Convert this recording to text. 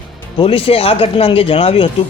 પોલીસે આ ઘટના અંગે જણાવ્યું હતું.